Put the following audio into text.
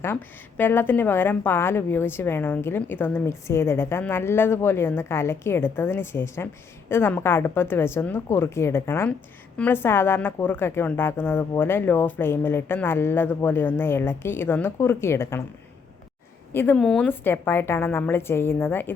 വെള്ളത്തിന് പകരം പാൽ ഉപയോഗിച്ച് വേണമെങ്കിലും ഇതൊന്ന് മിക്സ് ചെയ്തെടുക്കാം. നല്ലതുപോലെ ഒന്ന് കലക്കിയെടുത്തതിന് ശേഷം ഇത് നമുക്ക് അടുപ്പത്ത് വെച്ചൊന്ന് കുറുക്കിയെടുക്കണം. നമ്മൾ സാധാരണ കുറുക്കൊക്കെ ഉണ്ടാക്കുന്നത് പോലെ ലോ ഫ്ലെയിമിലിട്ട് നല്ലതുപോലെ ഒന്ന് ഇളക്കി ഇതൊന്ന് കുറുക്കിയെടുക്കണം. ഇത് 3 സ്റ്റെപ്പായിട്ടാണ് നമ്മൾ ചെയ്യുന്നത്.